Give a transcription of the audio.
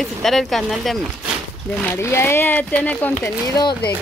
Visitar el canal de María. Ella tiene contenido de